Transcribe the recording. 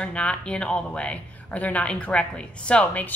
Not in all the way, or they're not in correctly. So make